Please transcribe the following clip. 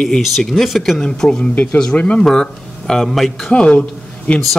A significant improvement, because remember, my code inside.